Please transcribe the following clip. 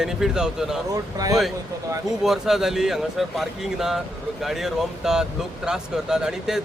Benefit जावचो ना. Road पळय, खूब वर्सां जाली हांगासर पार्किंग ना, गाडयो रोमतात, लोक त्रास करतात आनी ते.